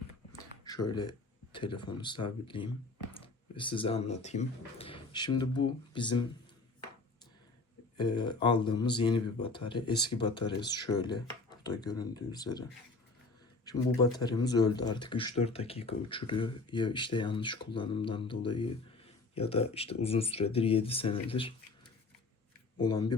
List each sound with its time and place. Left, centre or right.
0.6 s speech: centre
7.9 s speech: centre
13.7 s speech: centre
22.8 s speech: centre